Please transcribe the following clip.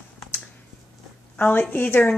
I'll either